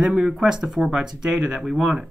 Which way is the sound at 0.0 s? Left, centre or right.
Centre.